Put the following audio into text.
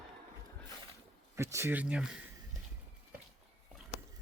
Вечірня.